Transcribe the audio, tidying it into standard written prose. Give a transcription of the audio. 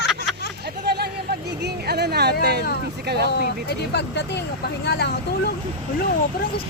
Ito na lang yung magiging ano natin, physical activity. Eh di pagdating, pahinga lang, tulog, hulo, parang gusto.